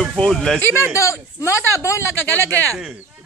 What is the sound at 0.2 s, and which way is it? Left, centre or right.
Speech, centre.